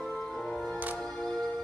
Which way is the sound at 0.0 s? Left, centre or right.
Centre.